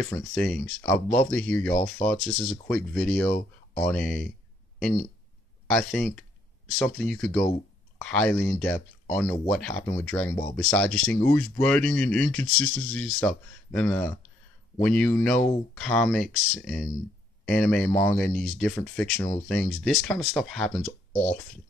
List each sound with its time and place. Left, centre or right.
0.0 s speech: centre
21.1 s speech: left